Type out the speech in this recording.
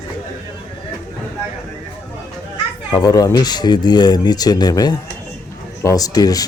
আবারও আমি সিঁড়ি দিয়ে নিচে নেমে লঞ্চটির